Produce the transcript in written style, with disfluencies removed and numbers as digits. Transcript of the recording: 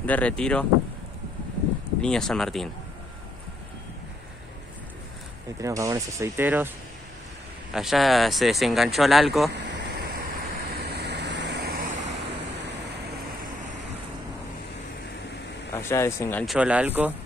De Retiro, línea San Martín. Ahí tenemos vagones aceiteros. Allá se desenganchó el Alco. Allá desenganchó el Alco.